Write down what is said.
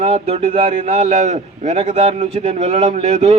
దొడ్డిదారినా వెనక దారి నుంచి నేను వెళ్ళడం లేదు.